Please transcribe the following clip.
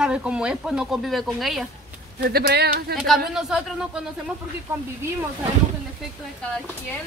Sabe cómo es, pues no convive con ella. En cambio nosotros nos conocemos porque convivimos, sabemos el defecto de cada quien.